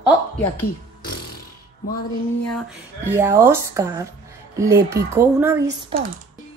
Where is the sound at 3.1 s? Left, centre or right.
Centre.